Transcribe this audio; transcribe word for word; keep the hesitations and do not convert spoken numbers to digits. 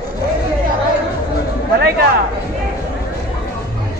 Malaika.